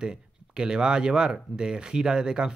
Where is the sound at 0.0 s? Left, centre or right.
Centre.